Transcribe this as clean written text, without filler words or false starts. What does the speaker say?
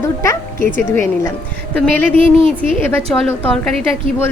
চাদরটা কেচে ধুয়ে নিলাম, তো মেলে দিয়ে নিয়েছি। এবার চলো তরকারিটা কি বল।